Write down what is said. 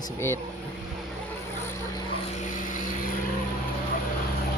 11.